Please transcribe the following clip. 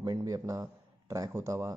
भी अपना ट्रैक होता हुआ।